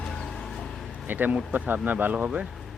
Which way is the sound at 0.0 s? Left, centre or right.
Centre.